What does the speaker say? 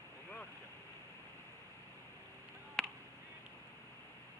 Och mörker.